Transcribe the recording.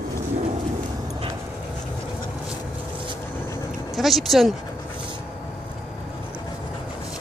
Ça va, Gibson?